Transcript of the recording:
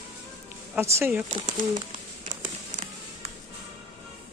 А це я купую.